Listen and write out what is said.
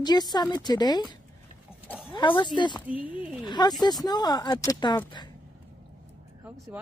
Did you summit today? How was this? How's the snow at the top? How's what?